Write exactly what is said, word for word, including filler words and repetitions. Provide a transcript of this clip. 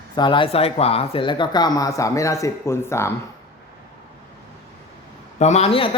สไลด์ซ้ายขวาเสร็จแล้วก็ก้าวมาสามเมตรห้าสิบคูณสาม ประมาณนี้